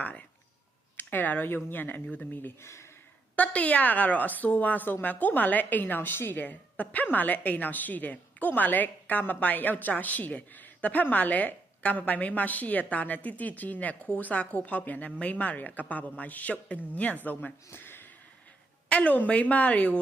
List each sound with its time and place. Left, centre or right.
0.0 s a sound: left
0.9 s speech: left
2.6 s speech: left
3.3 s a woman's voice: left
17.7 s a sound: left
18.9 s a woman's voice: left